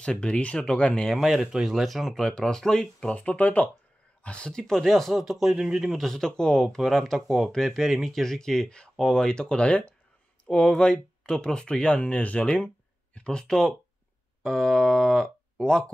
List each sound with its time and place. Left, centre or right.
0.0 s speech: left
1.1 s speech: centre
3.0 s speech: left
6.8 s speech: centre; by 13.2 s left
13.2 s speech: centre